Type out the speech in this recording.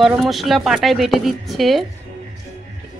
গরম মশলা পাটায় বেটে দিচ্ছে।